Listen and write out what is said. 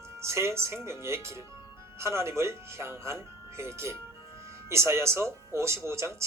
새 생명의 길, 하나님을 향한 회개. 이사야서 55장.